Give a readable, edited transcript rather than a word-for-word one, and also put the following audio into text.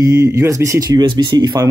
USB-C to USB-C if I